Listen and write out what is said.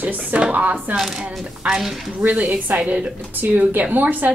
Just so awesome, and I'm really excited to get more sets.